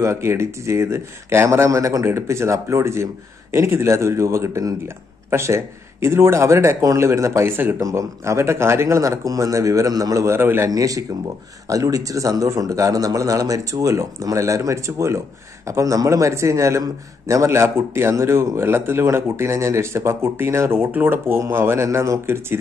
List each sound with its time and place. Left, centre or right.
0.0 s speech: right
7.8 s a man's voice: right
10.2 s speech: right
10.7 s a man's voice: right